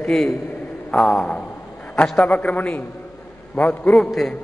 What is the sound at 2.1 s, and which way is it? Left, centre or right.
A man's voice, left.